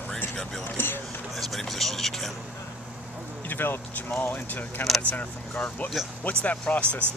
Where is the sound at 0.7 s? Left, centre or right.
Left.